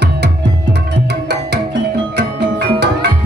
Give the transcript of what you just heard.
(no speech)